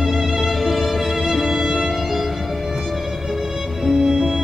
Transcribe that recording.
(no speech)